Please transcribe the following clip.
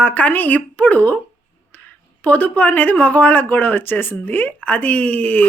కానీ ఇప్పుడు పొదుపు అనేది మగవాళ్ళకు కూడా వచ్చేసింది. అది.